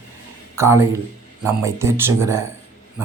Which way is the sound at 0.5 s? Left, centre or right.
Centre.